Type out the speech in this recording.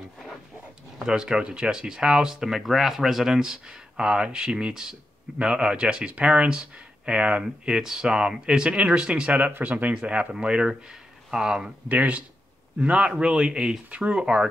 Does go to Jesse's house, the MacGrath residence. She meets Jesse's parents, and it's an interesting setup for some things that happen later. There's not really a through arc.